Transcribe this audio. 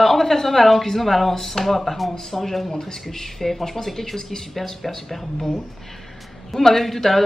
On va faire ça, on va aller en cuisine, on va aller ensemble, on va parler ensemble, je vais vous montrer ce que je fais. Franchement, c'est quelque chose qui est super, super, super bon. Vous m'avez vu tout à l'heure.